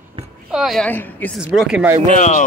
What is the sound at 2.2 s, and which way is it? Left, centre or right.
Speech, left.